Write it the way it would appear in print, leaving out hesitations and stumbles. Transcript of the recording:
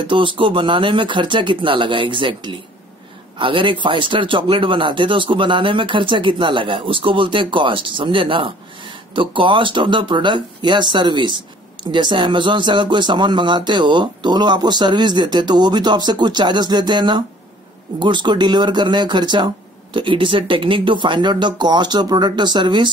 तो उसको बनाने में खर्चा कितना लगा एग्जैक्टली। अगर एक 5 स्टार चॉकलेट बनाते तो उसको बनाने में खर्चा कितना लगा है, उसको बोलते हैं कॉस्ट, समझे ना। तो cost of the product या सर्विस। जैसे अमेज़न से अगर कोई सामान मंगाते हो तो वो लोग आपको सर्विस देते हैं, तो वो भी तो आपसे कुछ चार्जेस लेते हैं ना, गुड्स को डिलीवर करने का खर्चा। तो it is a technique to find out the cost of product और सर्विस।